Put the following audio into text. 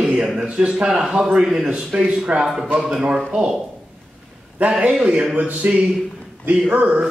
Alien that's just kind of hovering in a spacecraft above the North Pole. That alien would see the Earth.